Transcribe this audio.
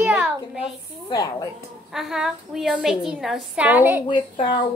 Making a salad. We are making a salad. Go with our